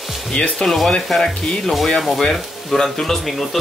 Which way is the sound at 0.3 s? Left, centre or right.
Left.